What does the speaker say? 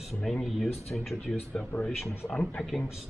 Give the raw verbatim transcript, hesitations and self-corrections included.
Mainly used to introduce the operation of unpackings.